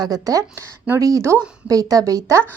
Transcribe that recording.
ನೋಡಿ, ಇದು ಬೇಯ್ತಾ ಬೇಯ್ತಾ.